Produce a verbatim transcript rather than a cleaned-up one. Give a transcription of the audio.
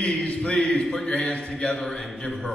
Please, please put your hands together and give her.